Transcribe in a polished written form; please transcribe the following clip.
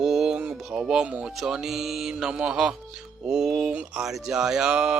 ওং ভবমোচনী নমঃ। ওং আর্যায়া।